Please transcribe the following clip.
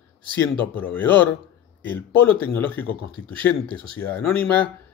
Siendo proveedor el Polo Tecnológico Constituyente Sociedad Anónima.